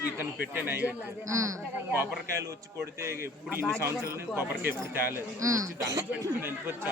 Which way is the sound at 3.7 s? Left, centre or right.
Right.